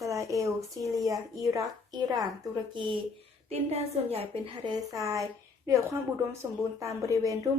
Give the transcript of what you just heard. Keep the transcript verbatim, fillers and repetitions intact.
ราเอล ซีเรีย อิรัก อิหร่าน ตุรกี ดินแดนส่วนใหญ่เป็นทะเลทราย เหลือความอุดมสมบูรณ์ตามบริเวณลุ่ม